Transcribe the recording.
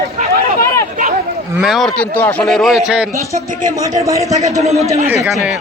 Mayor কিন্তু আসলে রয়েছেন দর্শক থেকে মাঠের বাইরে থাকার জন্য অনুরোধ জানানো যাচ্ছে। এখানে।